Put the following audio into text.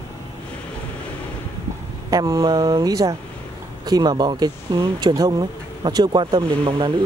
Em nghĩ ra khi mà cái truyền thông ấy nó chưa quan tâm đến bóng đá nữ.